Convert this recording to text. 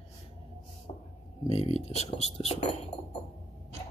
Maybe this goes this way.